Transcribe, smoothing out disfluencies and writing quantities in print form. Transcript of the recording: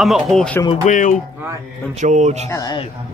I'm at Horsham with Will and George. Hello.